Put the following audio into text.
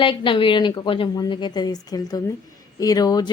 Like నా వీడియోని ఇంకా కొంచెం ముందుకైతే తీసుకెళ్తుంది. ఈరోజు.